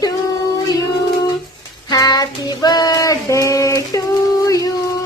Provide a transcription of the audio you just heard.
To you, happy birthday to you.